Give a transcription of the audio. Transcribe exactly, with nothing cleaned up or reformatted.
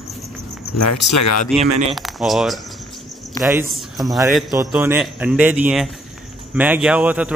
Lights लगा दी हैं मैंने। और गाइस हमारे तोतों ने अंडे दिए हैं। मैं गया हुआ था।